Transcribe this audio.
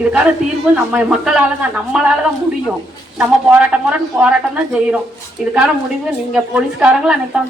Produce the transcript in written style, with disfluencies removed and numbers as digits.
இதுக்கான தீர்வு நம்ம மக்களால தான், நம்மளால தான் முடியும். நம்ம போராட்டம் போராட்டம் தான் செய்கிறோம். இதுக்கான முடிவு நீங்க போலீஸ்காரங்களும் அன்னைக்கு தான்.